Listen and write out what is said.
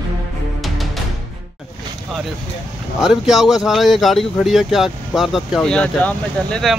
आरिफ, क्या हुआ सारा? ये गाड़ी क्यों खड़ी है, क्या वारदात क्या हुई है? जाम में चल रहे थे।